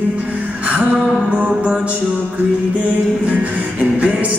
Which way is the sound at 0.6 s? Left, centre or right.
Right.